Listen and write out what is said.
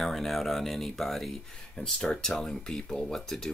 Out on anybody and start telling people what to do.